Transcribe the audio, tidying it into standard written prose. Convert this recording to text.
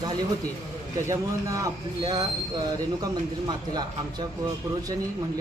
झाले होते. त्याच्यामुळं ना आपल्या रेणुका मंदिर मातेला आमच्या पूर्वजांनी म्हणले.